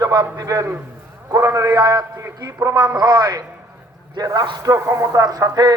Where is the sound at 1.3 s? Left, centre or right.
Right.